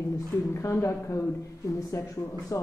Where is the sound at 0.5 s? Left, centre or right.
Left.